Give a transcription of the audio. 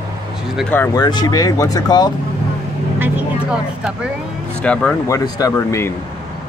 She's in the car, and where is she being? What's it called? I think it's called Stubborn. Stubborn? What does stubborn mean?